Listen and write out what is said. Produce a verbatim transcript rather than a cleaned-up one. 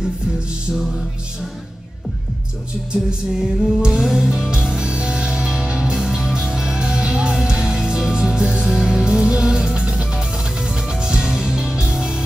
Feel so upset. Don't you dare say a word. Don't you dare say a word.